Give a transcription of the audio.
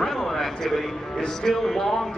Adrenaline activity is still long.